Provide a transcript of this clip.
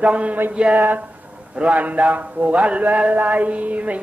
Tɔŋ Majiɛk, Rwanda, ku aluɛl ayï.